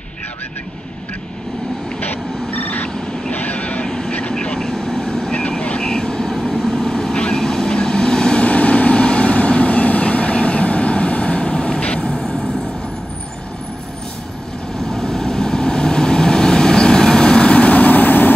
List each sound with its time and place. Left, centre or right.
2.0 s vehicle: left
2.9 s vehicle: centre
3.3 s vehicle: left
14.9 s vehicle: centre; by 18.3 s left